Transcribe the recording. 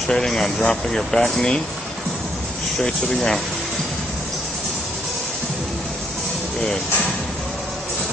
Concentrating on dropping your back knee straight to the ground. Good.